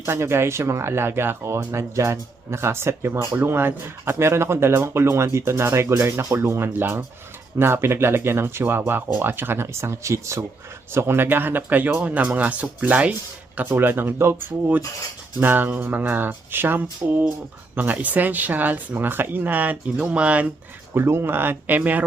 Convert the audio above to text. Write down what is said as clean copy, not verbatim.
Kita nyo guys, yung mga alaga ko, nandyan, nakaset yung mga kulungan. At meron akong dalawang kulungan dito na regular na kulungan lang na pinaglalagyan ng chihuahua ko at saka ng isang Shih Tzu. So kung naghahanap kayo ng mga supply, katulad ng dog food, ng mga shampoo, mga essentials, mga kainan, inuman, kulungan, eh meron.